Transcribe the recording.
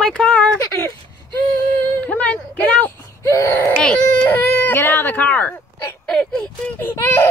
My car. Come on, get out. Hey, get out of the car.